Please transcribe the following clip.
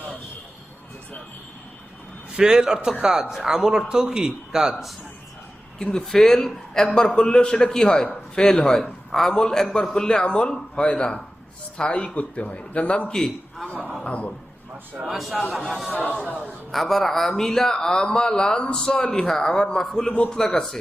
Fail অর্থ কাজ, আমল অর্থ কি? কাজ। কিন্তু ফেল একবার করলেও সেটা কি হয়? ফেল হয়। আমল একবার করলে আমল হয় না, স্থায়ী করতে হয়। এটার নাম কি? আমল। আবার আমিলা আমালান সলিহা, আবার মাফুল মুতলাক আছে।